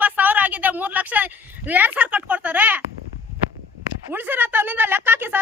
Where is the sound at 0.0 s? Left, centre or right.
Centre.